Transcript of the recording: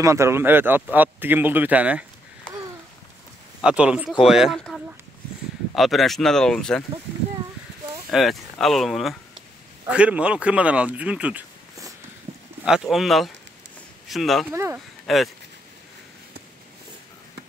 Mantar oğlum. Evet, Alptekin buldu bir tane. At oğlum kovaya. Alperen şunları da al oğlum sen. Evet, al oğlum onu. Kırma oğlum, kırmadan al. Düzgün tut. At onu da al. Şunu da al. Bunu mu? Evet.